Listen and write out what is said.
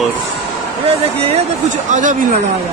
ये देखिए, ये तो कुछ अजब ही लगा है।